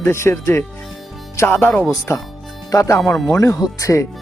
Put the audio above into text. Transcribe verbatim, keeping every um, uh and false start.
দেশের যে চাঁদার অবস্থা, তাতে আমার মনে হচ্ছে।